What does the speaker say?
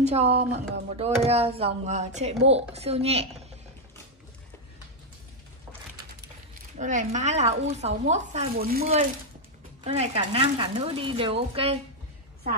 Cho mọi người một đôi dòng chạy bộ siêu nhẹ. Đôi này mã là U61 size 40. Đôi này cả nam cả nữ đi đều ok.